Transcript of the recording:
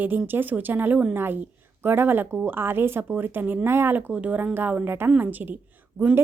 వేధించే సూచనలు ఉన్నాయి. గొడవలకు, ఆవేశపూరిత నిర్ణయాలకు దూరంగా ఉండటం మంచిది. గుండె.